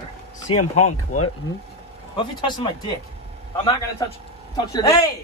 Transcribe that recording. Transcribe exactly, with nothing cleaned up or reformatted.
C M Punk, what? Hmm? What if he touches my dick? I'm not gonna touch touch your dick. Hey!